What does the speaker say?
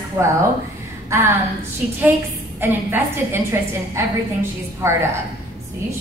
Quo. She takes an invested interest in everything she's part of. So you